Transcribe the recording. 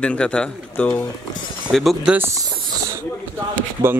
दिन का था तो we book this.